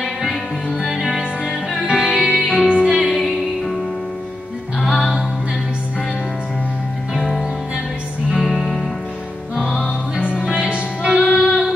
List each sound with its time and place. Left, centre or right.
0.8 s music: centre
2.7 s music: centre
3.0 s music: centre
7.2 s music: centre
9.6 s music: centre
10.3 s music: centre
11.3 s music: centre